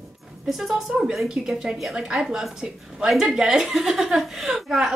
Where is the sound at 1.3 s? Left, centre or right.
Centre.